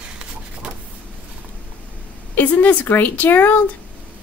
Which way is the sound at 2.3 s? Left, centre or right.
Left.